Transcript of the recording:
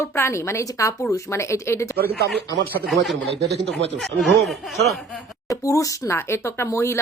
প্রাণী, মানে এই যে কাপুরুষ, মানে এটা তোরা কিন্তু আমি আমার সাথে ঘুমাইতে পারবো না, এই বেডে কিন্তু ঘুমাইতে পারবো না। আমি ঘুমাবো, সরা। পুরুষ না, এ তো একটা মহিলা।